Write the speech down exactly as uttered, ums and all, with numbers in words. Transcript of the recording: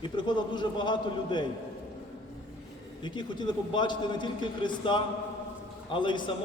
І приходило дуже багато людей, які хотіли побачити не тільки Христа, але й самого.